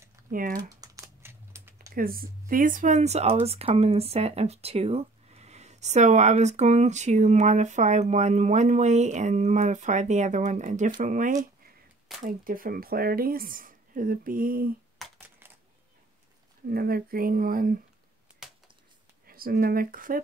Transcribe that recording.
Yeah. Because these ones always come in a set of two. So I was going to modify one one way and modify the other one a different way. Like different polarities. Here's a bee. Another green one. Here's another clip.